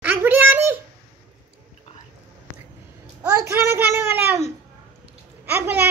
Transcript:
Egg biryani और खाना खाने वाले हम। एग।